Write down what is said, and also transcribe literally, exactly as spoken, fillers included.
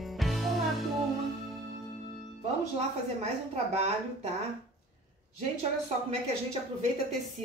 Olá, turma! Vamos lá fazer mais um trabalho, tá? Gente, olha só como é que a gente aproveita tecido.